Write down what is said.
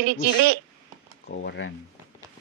Cilik-cilik. Keren.